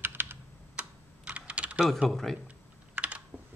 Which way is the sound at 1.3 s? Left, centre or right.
Right.